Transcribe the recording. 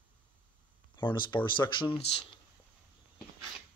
Harness bar sections.